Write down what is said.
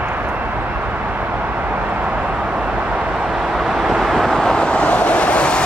(no speech)